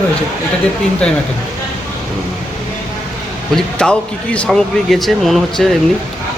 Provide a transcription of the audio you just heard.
হয়েছে এটা দিয়ে 3 টাইম অ্যাটেম্প। বলছি তাও কী কী সামগ্রী গেছে মনে হচ্ছে এমনি?